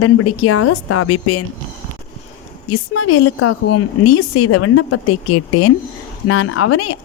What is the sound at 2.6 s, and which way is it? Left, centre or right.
A woman's voice, left.